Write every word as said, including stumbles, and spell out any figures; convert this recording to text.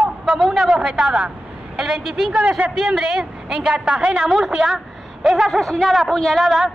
Como una bofetada. El veinticinco de septiembre, en Cartagena, Murcia, es asesinada a puñaladas.